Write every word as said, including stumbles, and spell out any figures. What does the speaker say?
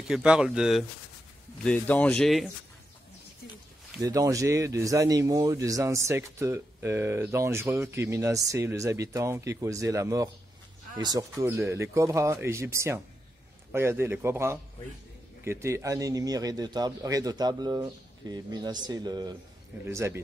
Qui parle de, des dangers, des dangers, des animaux, des insectes euh, dangereux qui menaçaient les habitants, qui causaient la mort, et surtout le- les cobras égyptiens. Regardez les cobras, qui étaient un ennemi redoutable, redoutable qui menaçait le- les habitants.